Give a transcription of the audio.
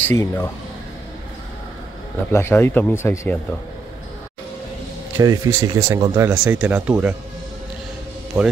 Sino. La Playadito 1600. Qué difícil que es encontrar el aceite Natura. Por